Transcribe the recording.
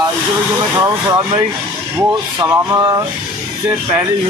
इस वक्त जो मैं खड़ा हूँ सलाम भाई, वो सलामा से पहले।